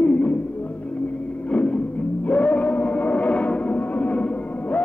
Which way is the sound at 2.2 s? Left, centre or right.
Left.